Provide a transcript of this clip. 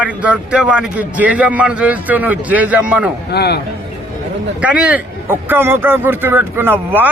వానికి దొరికితే వానికి జేజమ్మను చూస్తూ నువ్వు జేజమ్మను. కానీ ఒక్క ముఖం గుర్తు పెట్టుకున్న.